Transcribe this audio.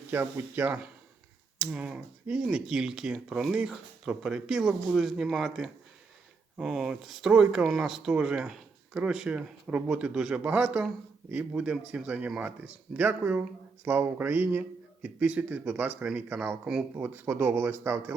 Життя, буття. От. І не тільки про них, про перепілок буду знімати. От. Стройка у нас теж. Коротше, роботи дуже багато і будемо цим займатися. Дякую, слава Україні! Підписуйтесь, будь ласка, на мій канал. Кому сподобалось, ставте.